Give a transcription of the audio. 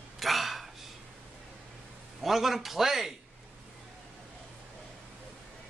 Gosh. I want to go and play.